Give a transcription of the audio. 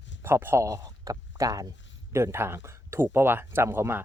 พอๆกับการเดินทางถูกปะวะจำเขามา